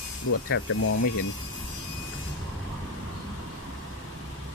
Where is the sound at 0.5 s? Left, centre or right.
Left.